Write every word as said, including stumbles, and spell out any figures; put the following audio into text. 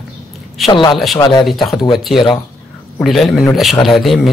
إن شاء الله الأشغال هذه تأخذ وتيرة، وللعلم أن الأشغال هذه.